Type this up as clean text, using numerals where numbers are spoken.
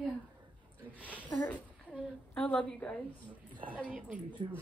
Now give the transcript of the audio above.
Yeah. All right. I love you guys. Love you. Love you too.